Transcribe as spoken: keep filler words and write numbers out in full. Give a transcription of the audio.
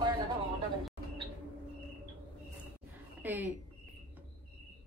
Ei.